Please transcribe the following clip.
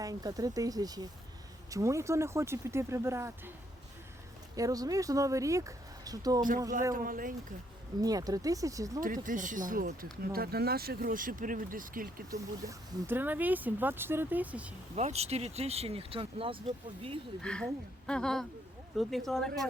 Маленька, 3 тисячі. Чому ніхто не хоче піти прибирати? Я розумію, що Новий рік, що то Зарплата можливо. маленька. Ні, 3 тисячі злотих. 3 тисячі зарплата. злотих. Ну, та на наші гроші переведи, скільки то буде. Ну, 3 на 8, 24 тисячі. 24 тисячі ніхто. Нас би побігли, бігом. Ага. Тут ніхто не хоче.